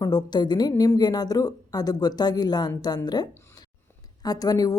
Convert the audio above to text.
ಹೋಗ್ತಾ ಇದ್ದೀನಿ. ನಿಮಗೇನಾದರೂ ಅದು ಗೊತ್ತಾಗಿಲ್ಲ ಅಂತಂದರೆ ಅಥವಾ ನೀವು.